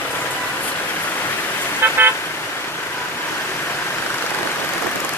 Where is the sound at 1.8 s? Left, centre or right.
Right.